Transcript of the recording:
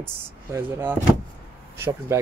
Where's the shopping bag?